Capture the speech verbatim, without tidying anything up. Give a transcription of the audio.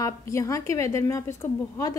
आप यहाँ के वेदर में आप इसको बहुत।